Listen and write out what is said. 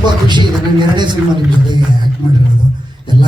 ತುಂಬ ಖುಷಿ ಇದೆ. ನನ್ನ ಎರಡನೇ ಸಿನಿಮಾ ನಿಮ್ಮ ಜೊತೆಗೆ ಆ್ಯಕ್ಟ್ ಮಾಡಿರೋದು. ಎಲ್ಲ.